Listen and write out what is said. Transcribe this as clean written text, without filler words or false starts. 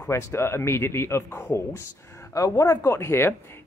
Quest immediately, of course. What I've got here